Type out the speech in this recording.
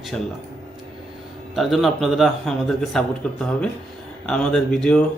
ইনশাল্লাহ। তার জন্য আপনারা আমাদেরকে সাপোর্ট করতে হবে। আমাদের ভিডিও।